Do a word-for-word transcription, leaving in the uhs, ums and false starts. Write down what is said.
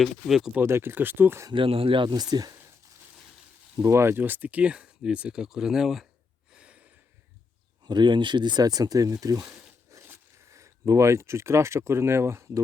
Викопав декілька штук для наглядності. Бувають ось такі, дивіться, яка коренева. В районі шістдесят сантиметрів. Бувають чуть краща коренева, до